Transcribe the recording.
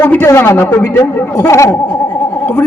কবিতা জানা না কবিতা? কবিতা।